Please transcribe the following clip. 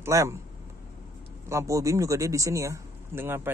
Lamp. Lampu beam juga dia di sini ya, dengan.